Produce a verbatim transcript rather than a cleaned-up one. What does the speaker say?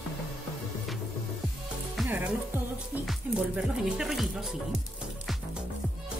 Voy a agarrarlos todos y envolverlos en este rollito así.